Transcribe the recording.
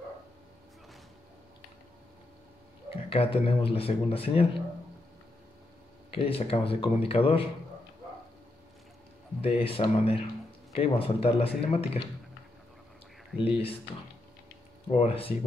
Acá tenemos la segunda señal. Ok, sacamos el comunicador. De esa manera. Ok, vamos a saltar la cinemática. Listo. Ahora sí.